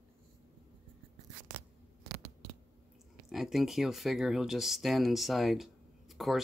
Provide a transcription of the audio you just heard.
I think he'll figure he'll just stand inside. Of course.